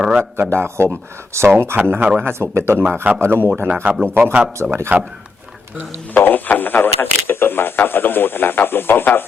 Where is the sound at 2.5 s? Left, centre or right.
Right.